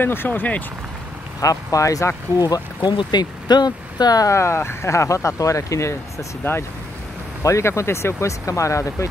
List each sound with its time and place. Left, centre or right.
0.0 s speech: left
1.4 s speech: left
2.3 s speech: left
4.3 s speech: left